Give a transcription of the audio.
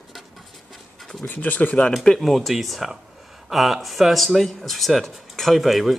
But we can just look at that in a bit more detail. Firstly, as we said, Kobe.